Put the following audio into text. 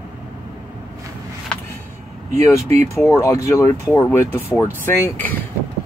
USB port, auxiliary port with the Ford Sync.